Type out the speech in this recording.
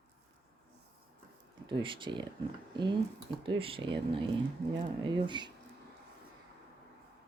І ту іщи єдно. І ту іщи єдно є. Я уж.